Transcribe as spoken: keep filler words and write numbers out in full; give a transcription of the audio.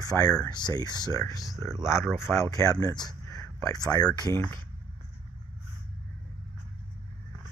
Fire safes. They're lateral file cabinets by Fire King.